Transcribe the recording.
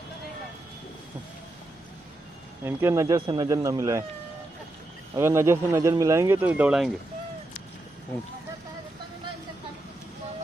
इनके नज़र से नज़र न मिलाएं, अगर नज़र से नज़र मिलाएंगे तो दौड़ाएंगे।